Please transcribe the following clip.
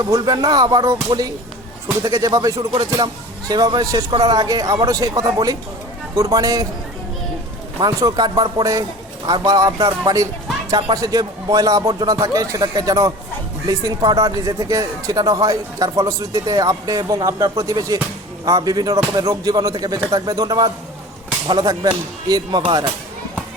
ভুলবেন না। আবারও বলি, শুরু থেকে যেভাবে শুরু করেছিলাম সেভাবে শেষ করার আগে আবারও সেই কথা বলি, কুরবানি মাংস কাটবার পরে আর বা আপনার বাড়ির চারপাশে যে ময়লা আবর্জনা থাকে সেটাকে যেন ব্লিচিং পাউডার নিজে থেকে ছিটানো হয়, যার ফলশ্রুতিতে আপনি এবং আপনার প্রতিবেশী বিভিন্ন রকমের রোগ জীবাণু থেকে বেঁচে থাকবে। ধন্যবাদ, ভালো থাকবেন, ঈদ মোবারক।